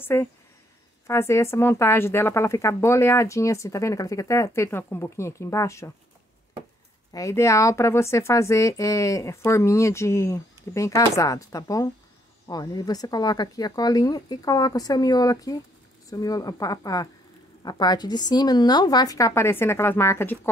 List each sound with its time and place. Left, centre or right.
0.0 s a woman's voice: centre
7.1 s a woman's voice: centre